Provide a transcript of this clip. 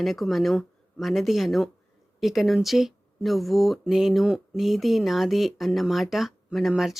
అనకు మను, మనది అను. ఇక నుంచి నువ్వు నేను, నీది నాది అన్న మాట మనం.